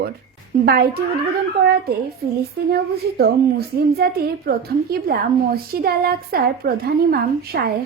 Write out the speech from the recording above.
বাড়িটি উদ্বোধন করাতে ফিলিস্তিনে অবস্থিত মুসলিম জাতির প্রথম কিবলা মসজিদ আল আকসার প্রধান ইমাম শায়েখ।